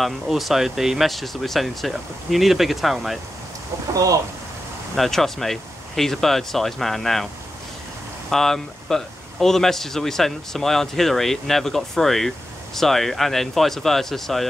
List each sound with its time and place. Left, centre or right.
0.0 s speech: centre
3.9 s speech: right
4.9 s speech: centre
8.3 s speech: centre